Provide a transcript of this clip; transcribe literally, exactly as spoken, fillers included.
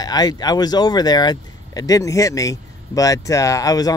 I, I was over there. I, it didn't hit me, but uh, I was on.